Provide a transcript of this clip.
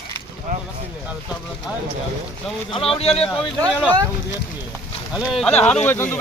હાલો આવડી હાલે 24 ગુણી હાલો. હાલે હારું હોય.